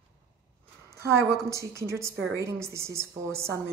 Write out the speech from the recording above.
Hi, welcome to Kindred Spirit Readings. This is for Sun, Moon,